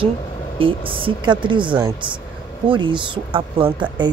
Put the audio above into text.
E cicatrizantes. Por isso, a planta é